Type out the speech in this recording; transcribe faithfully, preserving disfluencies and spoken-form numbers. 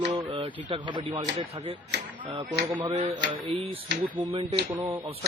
ঠিকঠাকভাবে ডিমার্কেটেড থাকে, কোনো রকমভাবে এই স্মুথ মুভমেন্টে কোনো।